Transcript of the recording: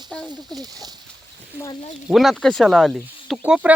उन्हात कशाला आली तू कोपऱ्या?